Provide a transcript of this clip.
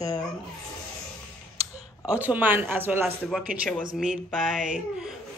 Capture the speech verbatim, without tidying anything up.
The ottoman as well as the rocking chair was made by.